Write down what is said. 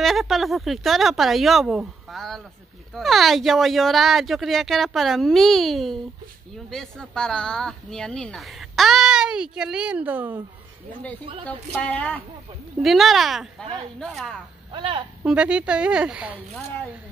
¿Besos para los suscriptores o para Yobo? Para los suscriptores. Ay, ya voy a llorar. Yo creía que era para mí. Y un beso para Nianina. Ay, qué lindo. Y un besito para Dinora. Para Dinora. Hola. Un besito, dije. Para Dinora.